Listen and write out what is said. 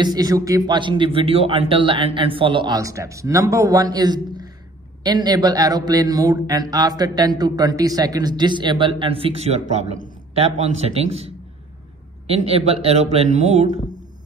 This issue, keep watching the video until the end and follow all steps. Number one is enable aeroplane mode, and after 10 to 20 seconds disable and fix your problem. Tap on settings, enable aeroplane mode.